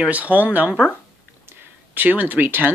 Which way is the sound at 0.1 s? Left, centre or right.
Right.